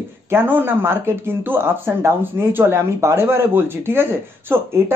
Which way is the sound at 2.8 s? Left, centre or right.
Right.